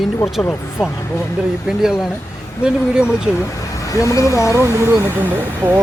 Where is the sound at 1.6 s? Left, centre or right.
Centre.